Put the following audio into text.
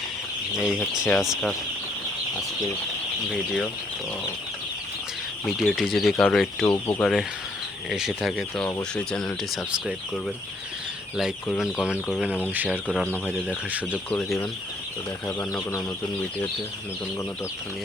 এই হচ্ছে আজকের ভিডিও। তো ভিডিওটি যদি কারো একটু উপকারে এসে থাকে তো অবশ্যই চ্যানেলটি সাবস্ক্রাইব করবেন, লাইক করবেন, কমেন্ট করবেন এবং শেয়ার করে অন্য ভাইদের দেখার সুযোগ করে দেবেন। তো দেখা হবে অন্য কোনো নতুন ভিডিওতে নতুন কোনো তথ্য নিয়ে।